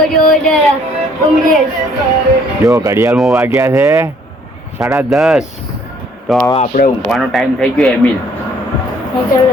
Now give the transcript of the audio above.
જો ઘડિયાળમાં વાગ્યા છે 10:30, તો હવે આપણે ઊંઘવાનો ટાઈમ થઈ ગયો એમિલ.